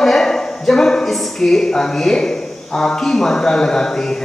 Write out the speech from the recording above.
है जब हम इसके आगे आ की मात्रा लगाते हैं।